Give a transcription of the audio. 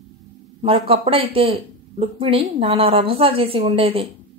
మరొకప్పుడైతే రుక్మిణి నానా రభస చేసి ఉండేది.